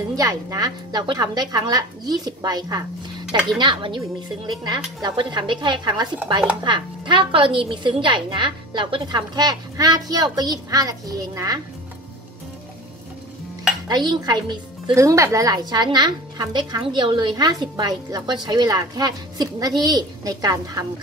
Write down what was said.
ซึ้งใหญ่นะ เราก็ทำได้ครั้งละ 20 ใบค่ะ แต่ทีนี้วันนี้หวีมีซึ้งเล็กนะ เราก็จะทำได้แค่ครั้งละ 10 ใบเองค่ะ ถ้ากรณีมีซึ้งใหญ่นะ เราก็จะทำแค่ 5 เที่ยวก็ 25 นาทีเองนะ และยิ่งใครมีซึ้งแบบหลาย ๆ ชั้นนะทำได้ครั้งเดียวเลย 50 ใบ เราก็ใช้เวลาแค่ 10 นาทีในการทำ